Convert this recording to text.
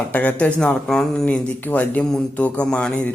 തട്ടകത്ത് വെച്ച് നടക്കണമെന്ന് തന്നെ ഇന്ത്യക്ക് വലിയ മുൻതൂക്കമാണ്.